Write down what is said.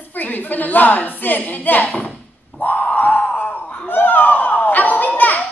Free from the law of sin and death. I will be back.